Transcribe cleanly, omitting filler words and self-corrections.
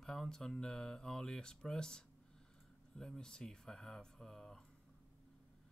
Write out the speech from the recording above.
Pounds on AliExpress. Let me see if I have.